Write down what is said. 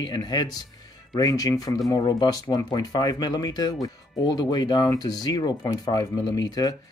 And heads ranging from the more robust 1.5mm all the way down to 0.5mm.